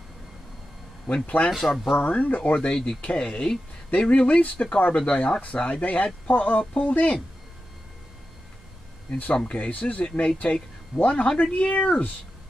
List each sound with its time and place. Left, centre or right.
1.0 s speech: left
2.7 s speech: centre
3.0 s speech: left
9.1 s speech: left